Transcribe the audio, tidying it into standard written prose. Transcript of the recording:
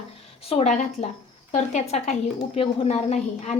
सोडा घातला तर त्याचा काही उपयोग होणार नाही. आणि